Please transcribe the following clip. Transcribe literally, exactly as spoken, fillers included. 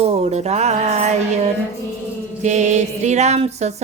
રાયની Jay. Shri Ram.